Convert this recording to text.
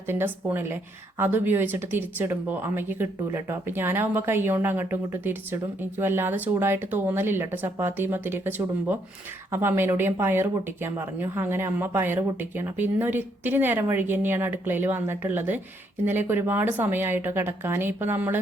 സ്പൂണില്ലേ, അതുപയോഗിച്ചിട്ട് തിരിച്ചിടുമ്പോൾ അമ്മയ്ക്ക് കിട്ടൂല കേട്ടോ. അപ്പോൾ ഞാനാവുമ്പോൾ കൈ കൊണ്ട് അങ്ങോട്ടും ഇങ്ങോട്ടും തിരിച്ചിടും. എനിക്ക് വല്ലാതെ ചൂടായിട്ട് തോന്നലില്ല കേട്ടോ ചപ്പാത്തിയും പത്തിരിയൊക്കെ ചുടുമ്പോൾ. അപ്പോൾ അമ്മേനോട് ഞാൻ പയർ പൊട്ടിക്കാൻ പറഞ്ഞു. അങ്ങനെ അമ്മ പയർ പൊട്ടിക്കുകയാണ്. അപ്പോൾ ഇന്നൊരു ഇത്തിരി നേരം വൈകി തന്നെയാണ് അടുക്കളയിൽ വന്നിട്ടുള്ളത്. ഇന്നലേക്ക് ഒരുപാട് സമയമായിട്ടോ കിടക്കാൻ. ഇപ്പോൾ നമ്മൾ